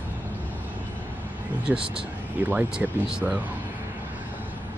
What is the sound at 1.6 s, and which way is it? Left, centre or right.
Speech, centre.